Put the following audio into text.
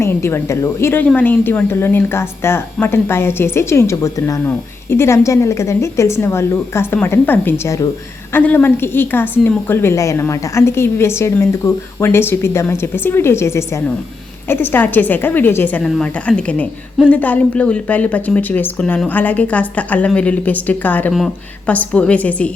ఇంటి వంటలు. ఈరోజు మన ఇంటి వంటల్లో నేను కాస్త మటన్ పాయా చేసి చూపించబోతున్నాను. ఇది రంజాన్ నెల కదండి, తెలిసిన వాళ్ళు కాస్త మటన్ పంపించారు. అందులో మనకి ఈ కాసిన్ని ముక్కలు వెళ్ళాయన్నమాట. అందుకే ఇవి వేస్ట్ చేయడం ఎందుకు, వండేసి చూపిద్దామని చెప్పేసి వీడియో చేసేసాను. అయితే స్టార్ట్ చేశాక వీడియో చేశాను అనమాట. అందుకనే ముందు తాలింపులో ఉల్లిపాయలు, పచ్చిమిర్చి వేసుకున్నాను. అలాగే కాస్త అల్లం వెల్లుల్లి పేస్ట్, కారము, పసుపు వేసేసి.